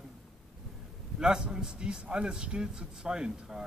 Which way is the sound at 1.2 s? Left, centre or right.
Centre.